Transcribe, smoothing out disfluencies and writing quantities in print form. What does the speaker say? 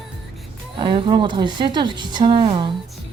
아유, 그런 거 다 쓸데없이 귀찮아요.